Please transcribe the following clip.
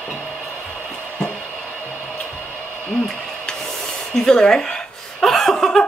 You feel it, right?